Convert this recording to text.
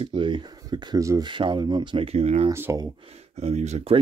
Because of Shaolin Monks making him an asshole. He was a great